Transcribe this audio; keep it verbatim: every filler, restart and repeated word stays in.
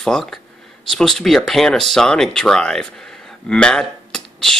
Fuck? It's supposed to be a Panasonic drive. Matt.